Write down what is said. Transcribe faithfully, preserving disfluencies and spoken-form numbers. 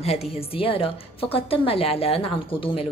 هذه الزيارة، فقد تم الإعلان عن قدوم.